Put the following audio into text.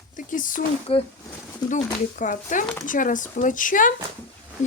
Такі сумки дублікати через плече.